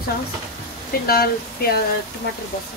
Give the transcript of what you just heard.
ساں، پھر نال پیاز، ٹماٹر بس۔